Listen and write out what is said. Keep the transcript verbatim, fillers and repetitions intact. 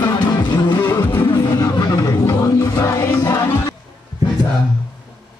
Peter.